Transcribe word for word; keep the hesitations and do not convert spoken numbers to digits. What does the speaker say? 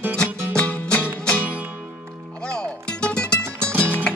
¡Vámonos!